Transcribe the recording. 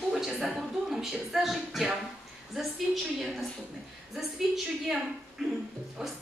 Януковича за кордоном ще за життям засвідчує наступне. Засвідчує ось.